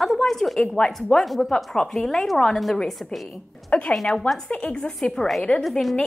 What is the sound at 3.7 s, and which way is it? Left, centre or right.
A woman's voice, left.